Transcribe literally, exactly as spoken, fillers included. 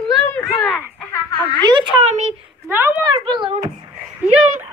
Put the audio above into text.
Balloon class. If you tell me no more balloons, you.